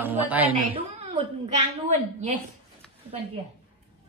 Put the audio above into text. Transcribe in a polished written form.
Ngón tay này đúng một gang luôn nhỉ. Con kia.